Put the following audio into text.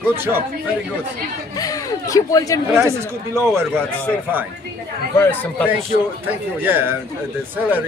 Good shop, very good. কি বলছেন? Prices could be lower, but still fine. Very sympathetic. Thank you, thank you. Yeah, and the seller.